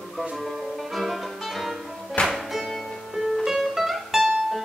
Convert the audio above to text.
(no speech)